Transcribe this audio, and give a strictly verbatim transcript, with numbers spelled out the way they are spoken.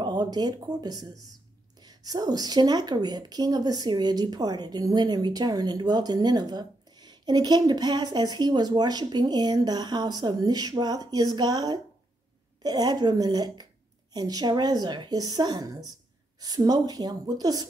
All dead corpses. So Sennacherib, king of Assyria, departed and went and returned and dwelt in Nineveh. And it came to pass, as he was worshipping in the house of Nisroch his god, that Adrammelech and Sharezer his sons smote him with the sword.